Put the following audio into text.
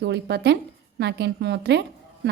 7 28, 4 8 32.